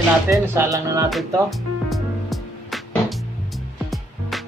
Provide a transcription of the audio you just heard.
Natin, salang na natin to.